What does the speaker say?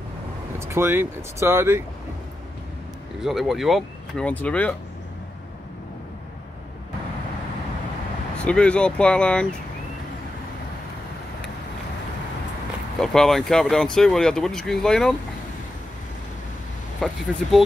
It's clean, it's tidy. Exactly what you want. Move on to the rear. So the rear's all plylined. Got a plyline carpet down too, where you had the window screens laying on. Factory fitted bull.